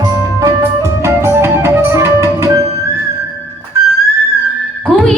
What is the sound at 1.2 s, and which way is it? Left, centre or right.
Music, right.